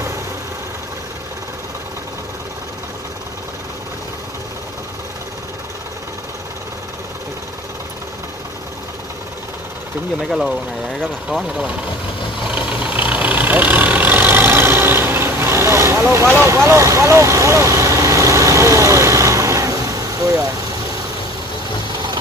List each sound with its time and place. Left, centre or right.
10.2 s speech: centre
11.2 s speech: centre
12.4 s vehicle: centre; by 16.0 s right
16.0 s speech: right
16.4 s vehicle: right